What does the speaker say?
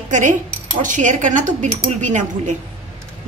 करें और शेयर करना तो बिल्कुल भी ना भूलें।